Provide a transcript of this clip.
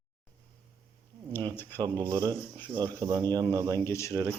Evet, kabloları şu arkadan yanlardan geçirerek.